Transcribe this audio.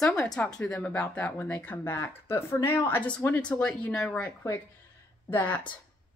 So I'm going to talk to them about that when they come back. But for now, I just wanted to let you know right quick that